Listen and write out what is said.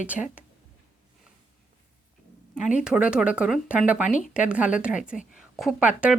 आहेत आणि थोडं थोडं करून थंड पाणी त्यात घालत राहायचं आहे. खूप पातळ.